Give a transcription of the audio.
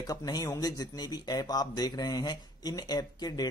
Backup नहीं होंगे। जितने भी ऐप आप देख रहे हैं इन ऐप के